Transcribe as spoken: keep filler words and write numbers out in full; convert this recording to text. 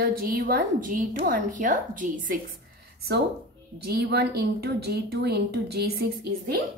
G one, G two and here G six. So G one into G two into G six is the